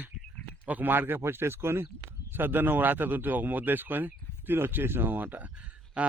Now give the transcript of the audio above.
ఒక మామిడికాయ పచ్చడి వేసుకొని సద్దన్నం రాత్రి ఉంటే ఒక ముద్ద వేసుకొని తిని వచ్చేసాం అనమాట.